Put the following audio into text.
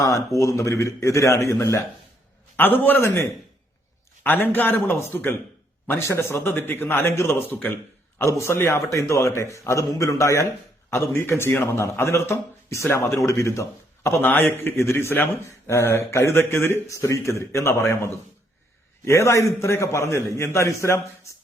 ഓതുന്നവന് എതിരാണ് എന്നല്ല. അതുപോലെ തന്നെ അലങ്കാരമുള്ള വസ്തുക്കൾ, മനുഷ്യന്റെ ശ്രദ്ധ തെറ്റിക്കുന്ന അലങ്കൃത വസ്തുക്കൾ, അത് മുസല്ലയാവട്ടെ എന്തുമാകട്ടെ, അത് മുമ്പിലുണ്ടായാൽ അത് നീക്കം ചെയ്യണമെന്നാണ്. അതിനർത്ഥം ഇസ്ലാം അതിനോട് വിരുദ്ധം. അപ്പൊ നായക്ക് എതിര് ഇസ്ലാം, കഴുതക്കെതിര്, സ്ത്രീക്കെതിര് എന്നാ പറയാൻ വന്നത്. ഏതായാലും ഇത്രയൊക്കെ പറഞ്ഞല്ലേ. ഇനി എന്തായാലും ഇസ്ലാം